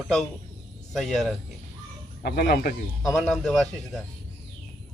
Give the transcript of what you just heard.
ওটাও চাই আর কি। আপনার নামটা কি? আমার নাম দেবাশিস দাস।